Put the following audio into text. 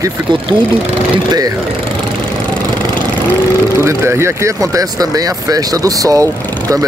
Aqui ficou tudo em terra. Ficou tudo em terra. E aqui acontece também a festa do sol também.